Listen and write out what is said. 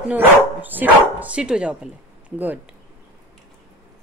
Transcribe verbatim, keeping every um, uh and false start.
No, sit sit हो जाओ पहले। गुड।